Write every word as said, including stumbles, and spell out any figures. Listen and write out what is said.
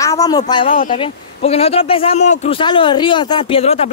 Ah, vamos para abajo también. Porque nosotros pensamos cruzar los ríos hasta las piedrotas.